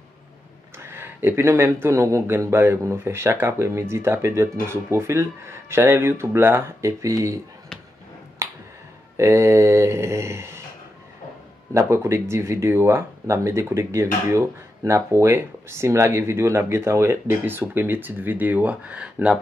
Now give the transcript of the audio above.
Epi nou menm tou nou gon grenn bagay pou nou fè chak aprè midi, tape dwèt nou sou pwofil chanèl YouTube la, epi n ap wè kote k di videyo a, n ap mete kote k gen videyo, n ap wè si m lage videyo, n ap gentan wè depi sou premye tit videyo a, n ap.